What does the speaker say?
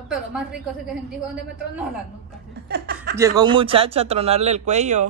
Pero más rico es que sentí donde me tronó la nuca. Llegó un muchacho a tronarle el cuello.